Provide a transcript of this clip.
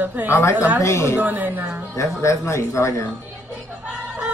I like them pants. Doing that now. That's nice. I like it.